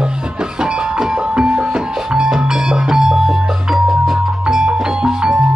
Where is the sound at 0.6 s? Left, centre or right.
Right.